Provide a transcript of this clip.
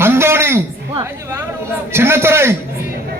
Anthony Chinnathurai.